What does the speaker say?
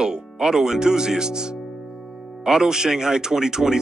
Auto enthusiasts. Auto Shanghai 2023.